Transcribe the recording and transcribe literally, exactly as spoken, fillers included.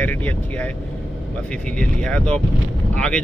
Clarity अच्छी आए, बस इसीलिए लिया है। तो अब आगे।